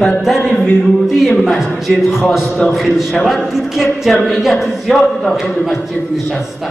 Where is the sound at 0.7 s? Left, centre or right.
Centre.